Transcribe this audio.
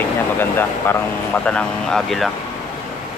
Niya maganda, parang mata ng agila.